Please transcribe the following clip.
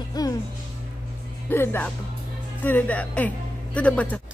Do the dab. Do the dab. Hey, do the butter.